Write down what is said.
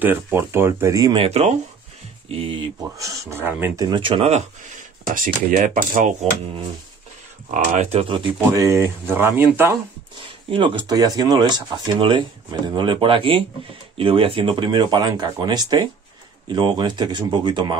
Por todo el perímetro y pues realmente no he hecho nada. Así que ya he pasado con a este otro tipo de herramienta y lo que estoy haciéndolo es metiéndole por aquí y le voy haciendo primero palanca con este y luego con este que es un poquito más.